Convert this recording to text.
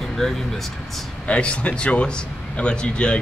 Gravy and biscuits. Excellent choice. How about you, Jake?